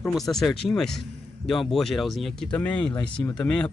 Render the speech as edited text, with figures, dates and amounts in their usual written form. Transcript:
Pra mostrar certinho, mas deu uma boa geralzinha aqui também, lá em cima também.